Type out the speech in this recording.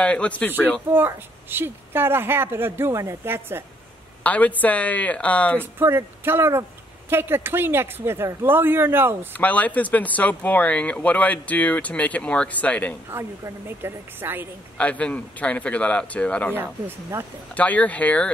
Let's be real. She got a habit of doing it, that's it. I would say, just put it, tell her to take a Kleenex with her. Blow your nose. My life has been so boring. What do I do to make it more exciting? How are you going to make it exciting? I've been trying to figure that out too. I don't know. There's nothing. Dye your hair.